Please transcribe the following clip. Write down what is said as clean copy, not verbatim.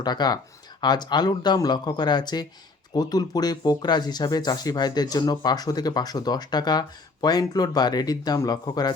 টাকা। আজ আলুর দাম লক্ষ্য করা আছে কোতুলপুরে পোখরাজ হিসাবে চাষি ভাইদের জন্য 500 থেকে 510 টাকা। পয়েন্ট লোড বা রেডির দাম লক্ষ্য করা।